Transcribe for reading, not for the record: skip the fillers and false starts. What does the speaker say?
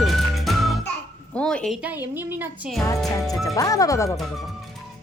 ও, এইটা এমনি এমনি নাচছে। আচ্ছা আচ্ছা আচ্ছা, বাহ বাহ বাহ বাহ বাহ বাহ।